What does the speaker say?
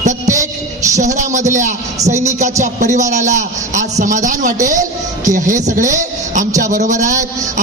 प्रत्येक शहरामधल्या सैनिकाच्या परिवाराला आज समाधान वाटेल की हे सगळे आमच्या बरोबर आहेत.